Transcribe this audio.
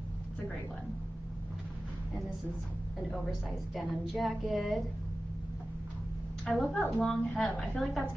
It's a great one. And this is an oversized denim jacket. I love that long hem. I feel like that's